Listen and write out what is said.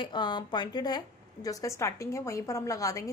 Pointed है जो उसका स्टार्टिंग है वहीं पर हम लगा देंगे।